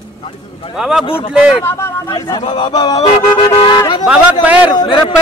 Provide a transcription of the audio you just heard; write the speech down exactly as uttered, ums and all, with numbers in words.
बाबा good let. बाबा बाबा बाबा बाबा पैर मेरा पैर।